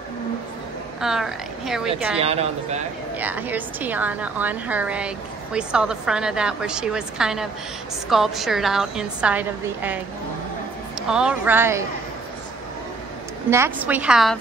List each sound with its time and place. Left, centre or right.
1.0 s a woman's voice: centre
2.1 s speech: centre
3.2 s a woman's voice: centre
11.1 s a woman's voice: centre
13.5 s a woman's voice: centre